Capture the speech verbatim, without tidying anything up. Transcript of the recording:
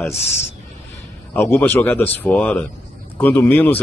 Algumas jogadas fora. Quando menos